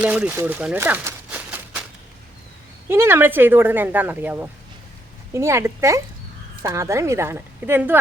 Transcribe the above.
കൂടി ഇട്ട് കൊടുക്കണം കേട്ടോ. ഇനി നമ്മൾ ചെയ്തു കൊടുക്കുന്നത് എന്താണെന്നറിയാവോ? ഇനി അടുത്ത സാധനം ഇതാണ്. ഇതെന്തുവാ?